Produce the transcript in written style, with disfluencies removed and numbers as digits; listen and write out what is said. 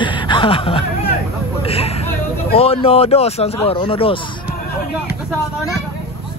1-2 ang score, 1-2.